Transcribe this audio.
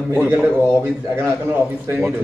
Medical office, এখন office টাইমই।